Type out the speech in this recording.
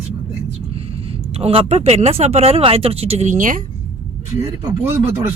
உங்க அப்பா இப்போ என்ன சாப்பிட்றாரு? வாய் தொடச்சிட்டு இருக்கிறீங்க. சரிப்பா, போதும். தொடச்சு.